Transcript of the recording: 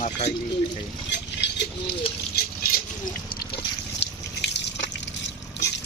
Friday kasi.